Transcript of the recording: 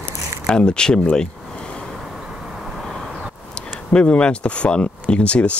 and the chimney. Moving around to the front, you can see the